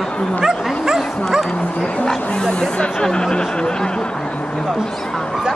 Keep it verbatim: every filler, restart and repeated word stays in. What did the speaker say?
Nummer hundertzwei, hundertfünf, hundertsechs, hundertsieben und die hundertacht.